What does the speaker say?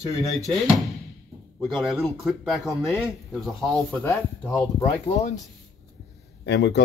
Two in each end. We've got our little clip back on there. There was a hole for that to hold the brake lines. And we've got